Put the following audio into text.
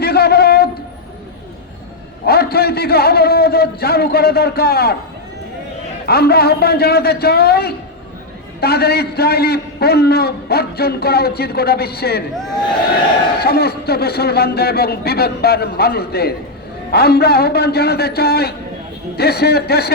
অবরোধ, অর্থনৈতিক অবরোধ চালু করা দরকার। আমরা আহ্বান জানাতে চাই, তাদের ইসরায়েলি পণ্য বর্জন করা উচিত গোটা বিশ্বের সমস্ত মুসলমানদের এবং বিবেকবান মানুষদের। আমরা আহ্বান জানাতে চাই দেশে দেশে।